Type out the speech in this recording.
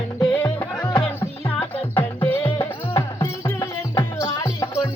என் சீனா கற்கண்டே என்று ஆடிக்கொண்டு.